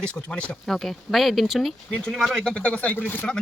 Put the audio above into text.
తీసుకోవచ్చు, మన ఇష్టం. ఓకే భయ్యా, దీని చున్నీ? దీని చున్నీ మాత్రం ఎక్దమ్ పెద్దగా వస్తాయి. ఇప్పుడు చూపిస్తున్నా.